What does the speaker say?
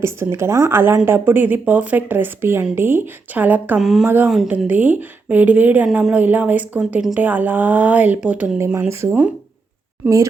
అనిపిస్తుంది కదా, అలాంటప్పుడు ఇది పర్ఫెక్ట్ రెసిపీ అండి. చాలా కమ్మగా ఉంటుంది. వేడివేడి అన్నంలో ఇలా వేసుకొని తింటే అలా వెళ్ళిపోతుంది మనసు. మీరు.